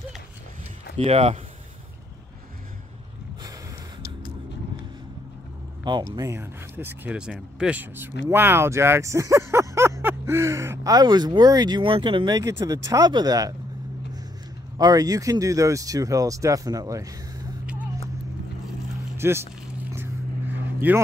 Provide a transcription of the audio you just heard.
Yeah. Oh man, this kid is ambitious. Wow, Jackson. I was worried you weren't going to make it to the top of that. All right, you can do those two hills, definitely. Just, you don't